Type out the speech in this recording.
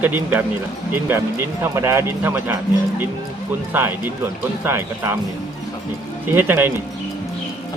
ก็ดินแบบนี้ล่ะดินแบบนี้ดินธรรมดาดินธรรมชาติเนี่ยดินปนทรายดินหล่วนปนทรายก็ตามเนี่ย นี่สิเฮ็ดจังไดนี่